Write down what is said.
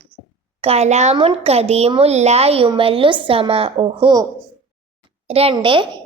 കലാമുൻ ഖദീമുൻ ലാ യുമല്ലു സമാഉഹു. 2.